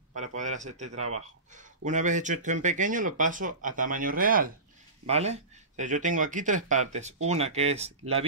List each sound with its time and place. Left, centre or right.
0.1 s speech: centre